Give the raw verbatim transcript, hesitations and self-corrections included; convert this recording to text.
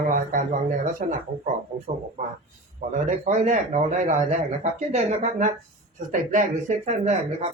ลายการวางแนวลักษณะของกรอบของทรงออกมาพอเราได้ point แรกเราได้ลายแรกนะครับเช่นเดิมนะครับนะ step แรกหรือ section แรกนะครับ